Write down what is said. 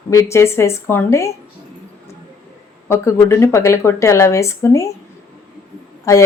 Beat చేసి వేసుకోండి. ఒక గుడ్డుని పగలకొట్టి అలా వేసుకుని ఆ